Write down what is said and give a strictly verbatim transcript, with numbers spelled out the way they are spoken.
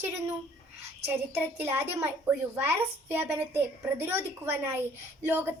ിരുന്നു. ചരിത്രത്തിൽ ആദ്യമായി ഒരു വൈറസ് വ്യാപനത്തെ പ്രതിരോധിക്കുവാനായി ലോകത്ത്.